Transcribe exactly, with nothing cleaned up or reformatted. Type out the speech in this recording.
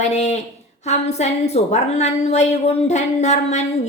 ഹംസൻ സുപർണൻ Vaikundan Dharman.